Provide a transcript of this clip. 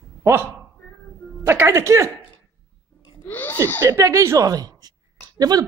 Ó, tá caindo aqui. Pega aí, jovem. Levanta.